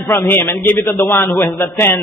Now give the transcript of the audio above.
From him and give it to the one who has the 10.